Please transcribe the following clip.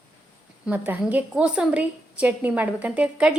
ಮತ್ತು ಹಾಗೆ ಕೋಸಂಬರಿ ಚಟ್ನಿ ಮಾಡ್ಬೇಕಂತ ಕಡ್ಲೆ.